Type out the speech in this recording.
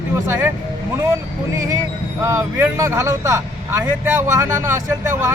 दिवस आहे, म्हणून कुणीही वेळ न घालवता आहे त्या वाहनानं असेल त्या वाहन.